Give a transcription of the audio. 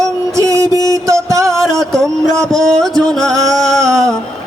জীবিত তারা তোমরা বোঝো না।